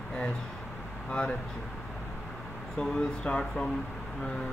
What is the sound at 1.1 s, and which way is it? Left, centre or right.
Speech, centre.